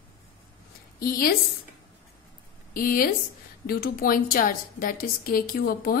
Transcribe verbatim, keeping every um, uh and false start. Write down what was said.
E is E is due to point charge, that is K Q upon.